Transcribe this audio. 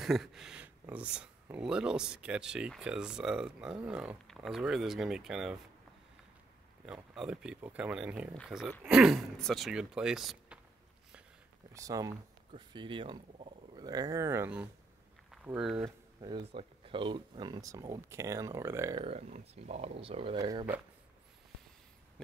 It was a little sketchy because, I don't know, I was worried there's gonna be kind of, you know, other people coming in here because it's such a good place. There's some graffiti on the wall over there, and there's like a coat and some old can over there and some bottles over there, but.